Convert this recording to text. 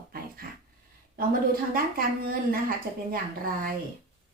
ไปค่ะ ลองมาดูทางด้านการเงินนะคะ จะเป็นอย่างไร